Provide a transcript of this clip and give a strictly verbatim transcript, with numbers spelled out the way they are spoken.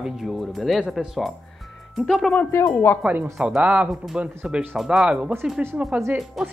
De ouro, beleza, pessoal? Então, para manter o aquarinho saudável, para manter seu peixe saudável, vocês precisam fazer o